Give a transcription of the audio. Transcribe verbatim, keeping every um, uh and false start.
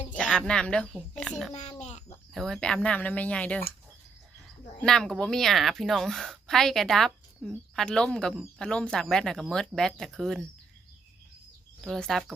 จะอาบน้ำเด้อผู้ ไป ไปอาบน้ำ ซื้อมาแม่บอก เดี๋ยวไว้ไปอาบน้ำนะแม่ใหญ่เด้อ น้ำก็บ่มีอาบพี่น้อง ไพ่กระดับ พัดลมกับพัดลมสากแบตน่ะก็เมิดแบตแต่คืน โทรศัพท์ก็